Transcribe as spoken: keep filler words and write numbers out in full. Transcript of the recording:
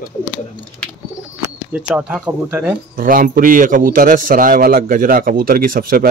ये चौथा कबूतर है। रामपुरी ये कबूतर है, सराय वाला गजरा। कबूतर की सबसे पहले।